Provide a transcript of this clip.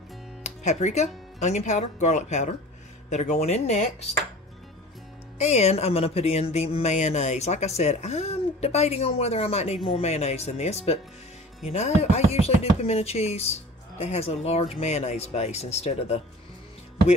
Paprika, onion powder, garlic powder that are going in next. And I'm going to put in the mayonnaise. Like I said, I'm debating on whether I might need more mayonnaise than this, but you know, I usually do pimento cheese that has a large mayonnaise base instead of the whipped.